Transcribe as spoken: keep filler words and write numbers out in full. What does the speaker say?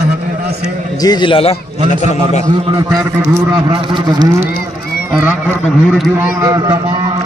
जी जी लाला। मलक बघूर और रामपुर बघूर और रामपुर बघूर जो आने तमाम।